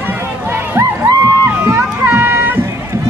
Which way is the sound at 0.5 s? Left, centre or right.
Right.